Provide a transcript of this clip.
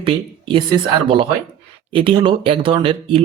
SSR বলা হয়। এটি হলো এক ধরনের।